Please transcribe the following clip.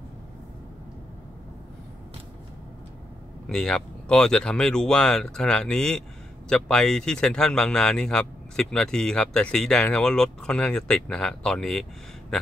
นี่ครับก็จะทำให้รู้ว่าขณะนี้จะไปที่เซ็นทรัลบางนานี่ครับ10 นาทีครับแต่สีแดงแสดงว่ารถค่อนข้างจะติดนะฮะตอนนี้นะ